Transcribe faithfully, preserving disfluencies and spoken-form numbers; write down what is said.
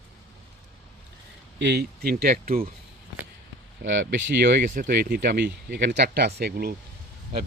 এই তিনটে একটু বেশি ইয়ে হয়ে গেছে, তো এই তিনটা আমি এখানে চারটা আছে, এগুলো।